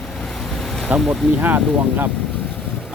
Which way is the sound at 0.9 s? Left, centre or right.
Right.